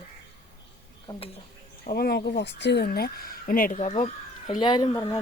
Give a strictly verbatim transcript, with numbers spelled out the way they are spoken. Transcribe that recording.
കണ്ടല്ലോ. അപ്പോൾ നമുക്ക് ഫസ്റ്റ് തന്നെ ഇവനെ എടുക്കാം. അപ്പം എല്ലാവരും പറഞ്ഞ.